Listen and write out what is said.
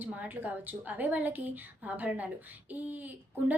మాటలు కావచ్చు, అవే వాళ్ళకి ఆభరణాలు. ఈ కుండల.